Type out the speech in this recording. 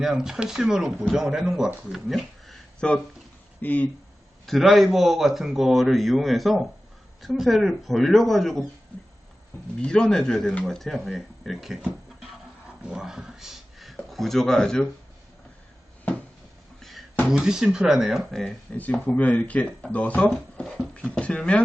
그냥 철심으로 고정을 해 놓은 것 같거든요. 그래서 이 드라이버 같은 거를 이용해서 틈새를 벌려 가지고 밀어내줘야 되는 것 같아요. 예, 이렇게. 와, 구조가 아주 무지 심플하네요. 예, 지금 보면 이렇게 넣어서 비틀면.